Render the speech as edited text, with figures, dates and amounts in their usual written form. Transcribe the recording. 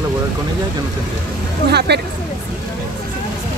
Laborar con ella, yo no tendría. Ajá, pero...